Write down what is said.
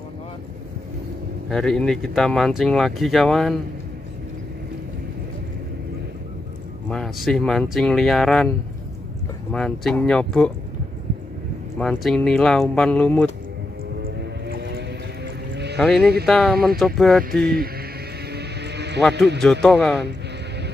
Hari ini kita mancing lagi kawan. Masih mancing liaran, mancing nyobok, mancing nila umpan lumut. Kali ini kita mencoba di Waduk Joto kawan.